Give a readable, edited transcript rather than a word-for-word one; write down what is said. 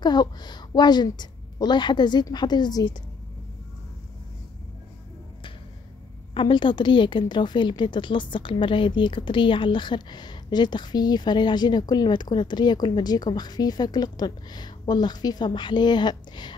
كهو وعجنت، والله حتى زيت ما حطيت زيت. عملتها طرية، كنت راو فيها البنات تتلصق المرة هذه طرية على الآخر، جات خفيفة. راهي العجينة كل ما تكون طرية كل ما تجيكم خفيفة كل قطن، والله خفيفة محلاها.